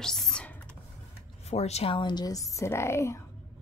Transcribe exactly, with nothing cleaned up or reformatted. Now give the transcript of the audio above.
Four challenges today.